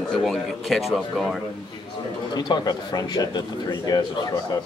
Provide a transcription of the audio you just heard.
It won't catch you off guard. Can you talk about the friendship that the three of you guys have struck up?